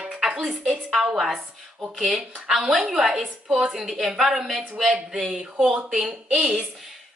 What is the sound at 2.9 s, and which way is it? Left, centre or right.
A woman's voice, centre.